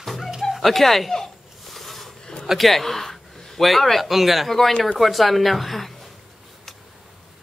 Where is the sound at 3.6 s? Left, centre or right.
Centre.